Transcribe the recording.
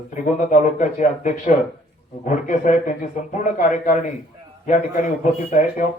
श्रीगोंदा तालुक्याचे अध्यक्ष घोडके साहेब, त्यांची संपूर्ण कार्यकारिणी या ठिकाणी उपस्थित आहे. तेव्हा.